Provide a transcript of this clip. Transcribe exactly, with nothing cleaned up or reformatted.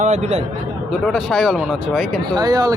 ভাই দুটাই। দুটো ওটা সাইওয়াল মনে হচ্ছে ভাই, কিন্তু। সাইওয়াল।